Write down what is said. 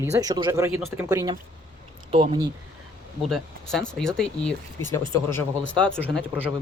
Лізе, що дуже вирогідно з таким корінням, то мені буде сенс різати і після ось цього рожевого листа цю ж генетику рожевої.